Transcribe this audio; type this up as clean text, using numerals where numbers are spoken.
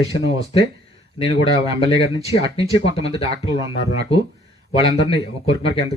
వస్తే నేను కూడా ఎమ్మెల్యే గారి నుంచి అటు నుంచి కొంతమంది డాక్టర్లు ఉన్నారు నాకు, వాళ్ళందరినీ కొరికమరికి ఎంత.